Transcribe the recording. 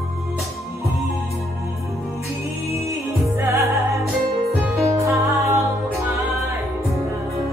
Jesus, how I love.